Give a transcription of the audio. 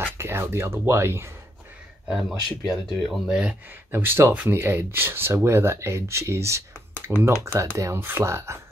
Back out the other way. I should be able to do it on there. Now we start from the edge, so where that edge is, we'll knock that down flat.